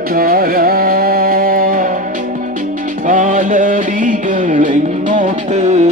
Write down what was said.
കാലടികളെങ്ങോട്ട്?